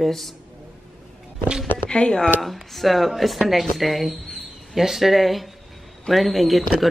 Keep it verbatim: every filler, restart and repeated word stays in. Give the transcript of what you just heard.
Hey y'all, so it's the next day. Yesterday, we didn't even get to go.